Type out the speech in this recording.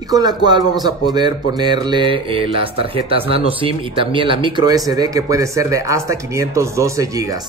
Y con la cual vamos a poder ponerle las tarjetas nano SIM y también la micro SD, que puede ser de hasta 512 GB.